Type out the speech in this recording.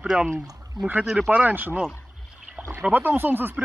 Прям мы хотели пораньше, но... А потом солнце спряталось.